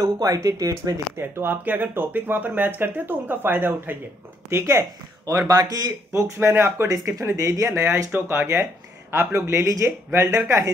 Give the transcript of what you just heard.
लोगों को IT trades में दिखते हैं, तो आपके अगर टॉपिक वहां पर मैच करते हैं तो उनका फायदा उठाइए, ठीक है। और बाकी बुक्स मैंने आपको डिस्क्रिप्शन में दे दिया, नया स्टॉक आ गया है, आप लोग ले लीजिए। वेल्डर का।